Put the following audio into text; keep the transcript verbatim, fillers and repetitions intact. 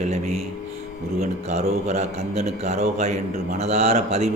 செல்லமே. முருகனுக்கு அரோகரா, கந்தனுக்கு அரோகா என்று மனதார பதிவு.